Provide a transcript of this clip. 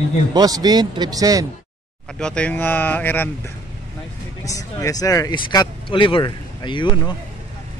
Boss Vin Tripsen. Kadwa tayong errand. Yes sir, Scott Oliver. Ayun, no.